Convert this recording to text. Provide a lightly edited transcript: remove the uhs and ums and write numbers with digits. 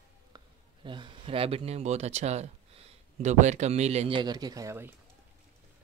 Rabbit ने बहुत अच्छा दोपहर का मील एंजॉय करके खाया भाई।